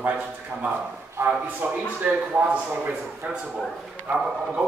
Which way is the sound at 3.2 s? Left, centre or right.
Right.